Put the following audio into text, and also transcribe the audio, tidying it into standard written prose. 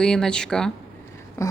Ялиночка.